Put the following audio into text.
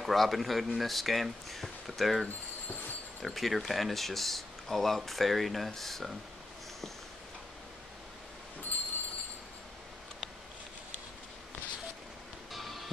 Robin Hood in this game, but their Peter Pan is just all out fairiness. So.